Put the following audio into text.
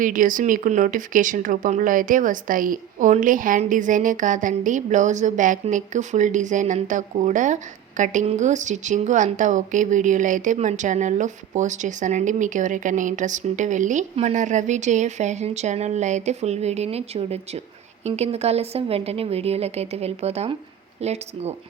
Videos మీకు notification రూపంలో అయితే వస్తాయి. ఓన్లీ హ్యాండ్ డిజైనే కాదండి, blouse back neck full design అంతా కూడా కటింగ్, స్టిచ్చింగ్ అంతా ఒకే వీడియోలో అయితే మన ఛానల్లో పోస్ట్ చేస్తానండి. మీకు ఎవరికైనా ఇంట్రెస్ట్ ఉంటే వెళ్ళి మన రవి జయ ఫ్యాషన్ ఛానల్లో అయితే ఫుల్ వీడియోని చూడొచ్చు. ఇంకెందుకు ఆలస్యం, వెంటనే వీడియోలోకి అయితే వెళ్ళిపోదాం. Let's go.